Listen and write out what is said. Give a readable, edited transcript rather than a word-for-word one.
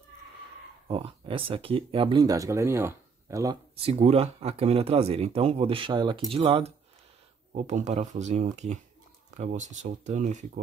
Ó, essa aqui é a blindagem, galerinha, ó. Ela segura a câmera traseira. Então, vou deixar ela aqui de lado. Opa, um parafusinho aqui acabou se soltando e ficou.